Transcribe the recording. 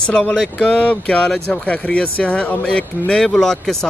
अस्सलाम वालेकुम, क्या हाल है जी? सब खैरियत से हैं। हम एक नए व्लॉग के साथ।